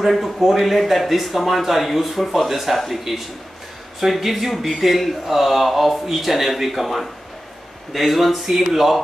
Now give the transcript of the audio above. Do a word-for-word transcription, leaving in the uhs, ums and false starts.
To correlate that these commands are useful for this application. So it gives you detail uh, of each and every command. There is one save log.